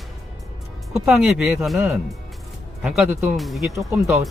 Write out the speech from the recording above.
쿠팡에 비해서는 단가도 좀 이게 조금 더